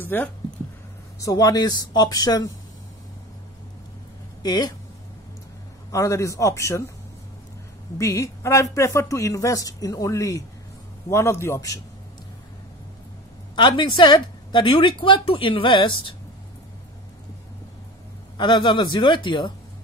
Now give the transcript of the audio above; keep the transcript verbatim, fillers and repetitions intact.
There. So one is option A, another is option B, and I prefer to invest in only one of the option. That being said, that you require to invest, and on the zeroth year.